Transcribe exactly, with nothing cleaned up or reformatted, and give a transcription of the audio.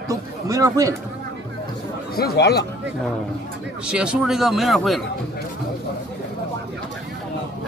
都没人会了，失传了。嗯，写书这个没人会了。